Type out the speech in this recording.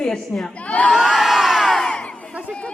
Вишня.